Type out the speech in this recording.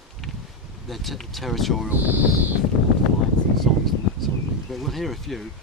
Their territorial flights and songs and that sort of thing. But we'll hear a few.